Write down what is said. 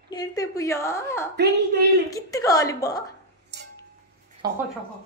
Nerede bu ya? Ben iyi değilim. Gitti galiba. Şaka şaka.